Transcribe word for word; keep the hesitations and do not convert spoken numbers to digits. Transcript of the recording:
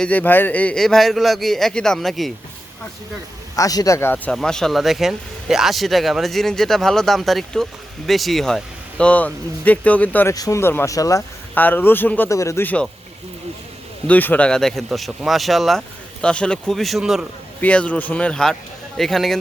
এই যে ভাইয়ের এই এই ভাইয়েরগুলো কি একই দাম নাকি? আশি টাকা। আচ্ছা মাশাল্লাহ, দেখেন এই আশি টাকা, মানে জিনিস যেটা ভালো দাম তার একটু বেশি হয়। তো দেখতেও কিন্তু অনেক সুন্দর মাশাল্লাহ। আর রসুন কত করে? দুইশো দুইশো টাকা। দেখেন দর্শক মাশাল্লাহ। তো আসলে খুবই সুন্দর পেঁয়াজ রসুনের হাট এখানে কিন্তু।